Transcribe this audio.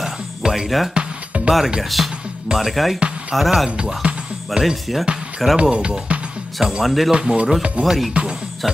Guaira, Vargas, Maracay, Aragua, Valencia, Carabobo, San Juan de los Morros, Guarico, San